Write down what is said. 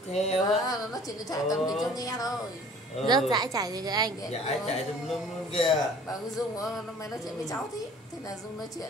Theo á. Nó nói chuyện điện thoại cầm thì cho nghe thôi. Rớt dãi chảy gì kìa anh. Dãi chạy tùm lum luôn kìa. Bảo Dung nó mày nói chuyện với cháu thế. Thế là Dung nói chuyện.